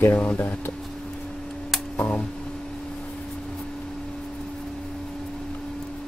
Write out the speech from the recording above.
Get around that.